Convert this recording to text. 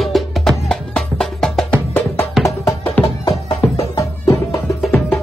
(no speech)